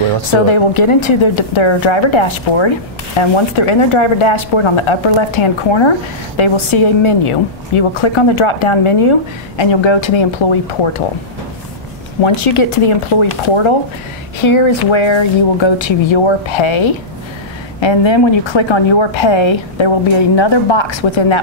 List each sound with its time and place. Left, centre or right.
0.5 s speech: left
12.2 s speech: left